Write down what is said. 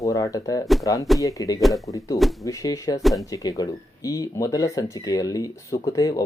ಹೋರಾಟದ ಕ್ರಾಂತಿಯ ಕಿಡಿಗಳ ಕುರಿತು ವಿಶೇಷ ಸಂಚಿಕೆಗಳು. ಈ ಮೊದಲ ಸಂಚಿಕೆಯಲ್ಲಿ ಸುಖದೇವ್.